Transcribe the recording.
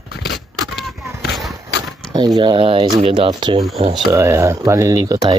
Hi guys, good afternoon. So ayan, maliligo tayo.